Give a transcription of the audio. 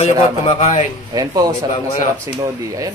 Salamat. Kumakain. Ayan po, sarap na sarap si Lodi. Ayan.